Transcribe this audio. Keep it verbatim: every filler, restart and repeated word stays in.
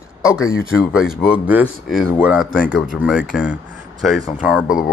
Okay, YouTube, Facebook, this is what I think of Jamaican Taste on Tara Boulevard.